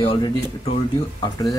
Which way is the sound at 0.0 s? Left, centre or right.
Left.